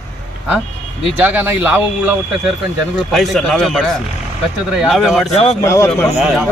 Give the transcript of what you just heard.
ಈ ಜಾಗನ ಇಲ್ಲಿ ಹಾವು ಹುಳ ಹೊಟ್ಟೆ ಸೇರ್ಕೊಂಡು ಜನಗಳು ಆಯ್ತು ಸರ್, ನಾವೇ ಮಾಡಿಸ್ತೀವಿ. ಕಚ್ಚಿದ್ರೆ ನಾವೇ ಮಾಡಿಸ್ತೀವಿ. ಯಾವಾಗ ಮಾಡ್ತೀರಾ?